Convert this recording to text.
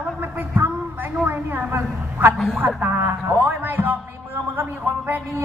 ไม่ไปทำไอ้นู่นไอ้เนี่ยมันขัดหูขัดตา โอ้ยไม่หรอกในเมืองมันก็มีคนประเภทนี้